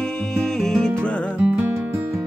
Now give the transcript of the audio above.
Drop.